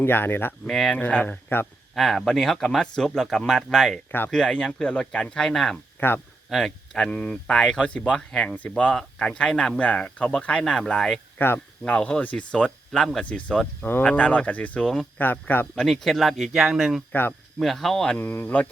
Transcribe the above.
ยานี่ละ แมนครับ ครับ บัดนี้เขาก็มัดซุปแล้วก็มัดไว้ ครับ เพื่ออิหยังเพื่อลดการคายน้ำ ครับ เอออันปลายเขาสิบ่แห้งสิบ่การคายน้ำเมื่อเขาบ่คายน้ำหลาย ครับ เงาเขาก็สิสดล่ำก็สิสด อ๋อ อัตรารอดก็สิสูง ครับครับ บัดนี้เคล็ดลับอีกอย่างหนึ่ง ครับ เมื่อเขาอันลด